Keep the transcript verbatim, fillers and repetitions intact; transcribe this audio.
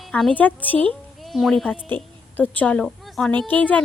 আমি যাচ্ছি মুড়ি ভাজতে। তো চলো, অনেকেই জানি।